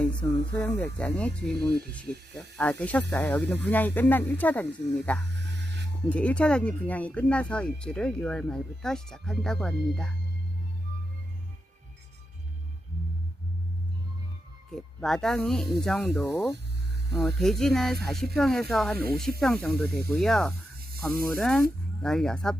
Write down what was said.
소형별장의 주인공이 되시겠죠. 아, 되셨어요. 여기는 분양이 끝난 1차 단지입니다. 이제 1차 단지 분양이 끝나서 입주를 6월 말부터 시작한다고 합니다. 이렇게 마당이 이 정도, 대지는 40평에서 한 50평 정도 되고요. 건물은 16.